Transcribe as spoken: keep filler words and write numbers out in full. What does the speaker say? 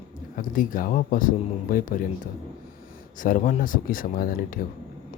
अगदी गावापासून मुंबईपर्यंत सर्वांना सुखी समाधानी ठेव.